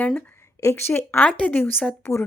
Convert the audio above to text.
108 दिवसात पूर्ण.